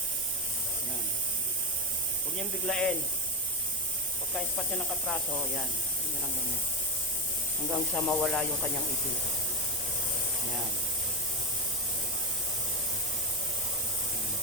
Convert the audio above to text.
Yan. Huwag niyong biglain. Pagka-ispat nyo ng kapraso, yan. Ganyan lang ganyan. Hanggang sa mawala yung kanyang itim. Yan.